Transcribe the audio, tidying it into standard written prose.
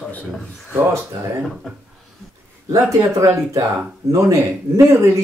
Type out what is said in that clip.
Tosta, eh? La teatralità non è né